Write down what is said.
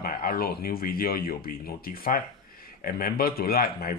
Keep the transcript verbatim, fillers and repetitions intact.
I upload new video, you'll be notified. And remember to like my